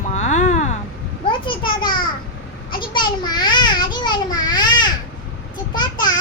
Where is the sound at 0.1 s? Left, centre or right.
Left.